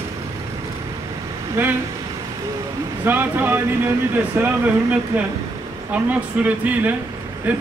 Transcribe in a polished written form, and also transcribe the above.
Ve zat-ı âlilerini de selam ve hürmetle anmak suretiyle.